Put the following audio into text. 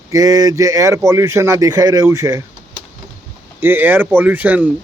કે જે air pollution આ દેખાઈ રહ્યું છે, એ એર પોલ્યુશન.